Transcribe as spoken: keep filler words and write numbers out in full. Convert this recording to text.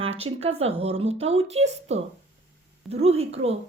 Начинка загорнута у тісто. Другий крок.